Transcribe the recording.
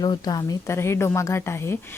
होतो आम्ही. तर हे डोमाघाट आहे.